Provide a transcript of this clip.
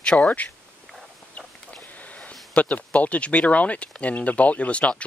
Charge. Put the voltage meter on it, and the volt it was not